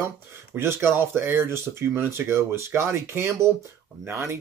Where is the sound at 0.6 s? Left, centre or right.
Right.